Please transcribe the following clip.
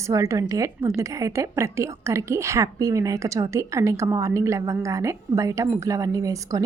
World 28. ముందుగా అయితే ప్రతి ఒక్కరికి హ్యాపీ వినాయక చవితి. అండ్ ఇంకా మార్నింగ్ లేవంగానే బయట ముగ్గులు అవన్నీ వేసుకొని.